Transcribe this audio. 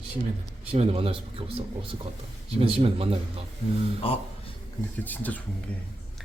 쉬면은 만날 수밖에 없을 것 같다. 쉬면 만나야 된다. 아, 근데 그게 진짜 좋은 게.